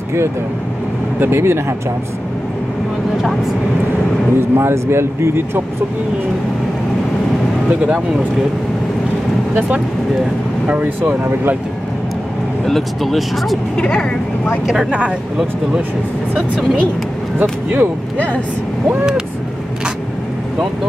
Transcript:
Good though. The baby didn't have chops. You want the chops? We might as well do the chops again. Look at that one, looks good. This one? Yeah, I already saw it and I already liked it. It looks delicious. I don't care if you like it or not. It looks delicious. It's up to me. It's up to you? Yes. What? Don't throw